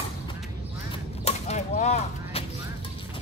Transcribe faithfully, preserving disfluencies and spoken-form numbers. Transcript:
Hay quá.